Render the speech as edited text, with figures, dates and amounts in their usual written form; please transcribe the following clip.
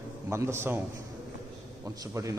మందసం ఉంచబడిన.